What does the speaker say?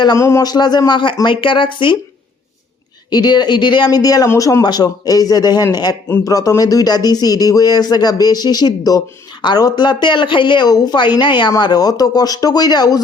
মশলা যে মাইকা রাখছি ইডিরে আমি দিয়ালাম সম্বাস। এই যে দেখেন, এক প্রথমে দুইটা দিছি, ইডি হয়ে গেছে গা বেশি সিদ্ধ। আর অতলা তেল খাইলে উপায় নাই আমার, অত কষ্ট কইরা।